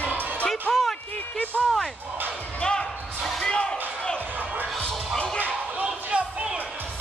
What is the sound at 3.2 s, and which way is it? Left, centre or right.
Basketball bounce, centre.